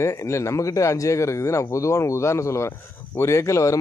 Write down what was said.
இல்லை, நம்மக்கிட்ட 5 ஏக்கர் இருக்குது. நான் பொதுவான உதாரணம் சொல்லுவேன். ஒரு ஏக்கரில்.